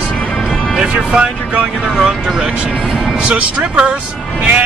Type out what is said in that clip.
If you find you're going in the wrong direction. So strippers and